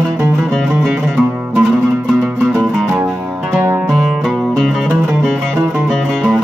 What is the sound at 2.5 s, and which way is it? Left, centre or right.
Music, centre.